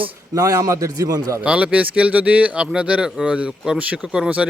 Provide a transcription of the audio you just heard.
নয় আমাদের জীবন যাবে। তাহলে পে স্কেল যদি আপনাদের শিক্ষক কর্মচারী।